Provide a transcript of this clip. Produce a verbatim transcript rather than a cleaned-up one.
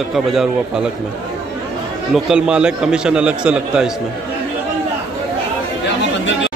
का बाजार हुआ पालक में। लोकल माल है, कमीशन अलग से लगता है इसमें।